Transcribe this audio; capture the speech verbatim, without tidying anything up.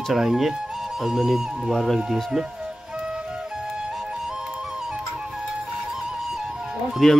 चढ़ाएंगे। अब मैंने दोबारा रख दी इसमें। अभी हम।